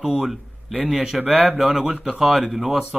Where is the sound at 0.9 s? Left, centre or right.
Centre.